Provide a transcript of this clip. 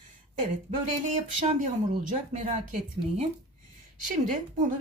Evet, böyle ele yapışan bir hamur olacak, merak etmeyin. Şimdi bunu